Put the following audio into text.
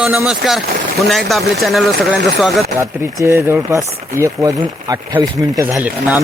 नमस्कार, पुन्हा एकदा आपल्या चॅनलवर सगळ्यांचं स्वागत. रात्रीचे जवळपास 1 वाजून 28 मिनिटं झाले आणि.